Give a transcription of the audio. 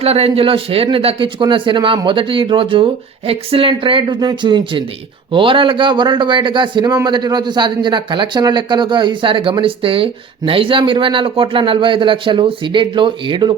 రేంజ్లో షేర్ని దక్కించుకున్న సినిమా మొదటి రోజు ఎక్సలెంట్ రేటును చూపించింది. ఓవరాల్గా వరల్డ్ వైడ్గా సినిమా మొదటి రోజు సాధించిన కలెక్షన్ల లెక్కలుగా ఈసారి గమనిస్తే నైజాం 24 కోట్ల 45 లక్షలు, సీడెడ్లో 7.